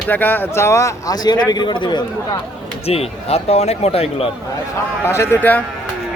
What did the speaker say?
টাকা চাওয়া, 80 হলে বিক্রি করে দিবেন। জি, হাত পা অনেক মোটা এগুলোর। পাশে দুইটা।